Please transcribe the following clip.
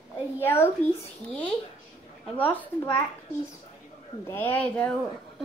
A yellow piece here. I lost the black piece there though.